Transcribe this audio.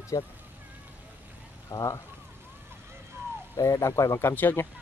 Trước. Đó. Đây đang quay bằng cam trước nhé.